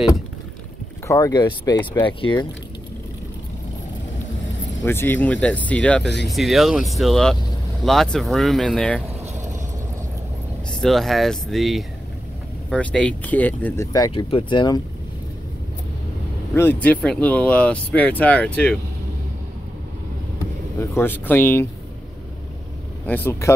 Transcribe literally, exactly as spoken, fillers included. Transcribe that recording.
Cargo space back here, which even with that seat up, as you can see, the other one's still up. Lots of room in there. Still has the first aid kit that the factory puts in them. Really different little uh, spare tire too. But of course, clean. Nice little cover.